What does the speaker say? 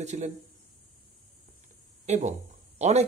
ছিলেন এবং অনেক।